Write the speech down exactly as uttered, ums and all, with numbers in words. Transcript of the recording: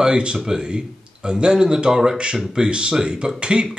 A to B and then in the direction B C, but keep